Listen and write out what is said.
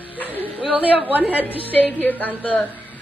We only have one head to shave here, Tante.